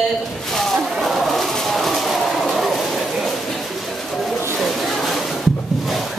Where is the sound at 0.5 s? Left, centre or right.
Centre.